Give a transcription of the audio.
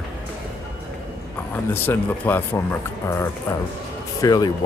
On this end of the platform are fairly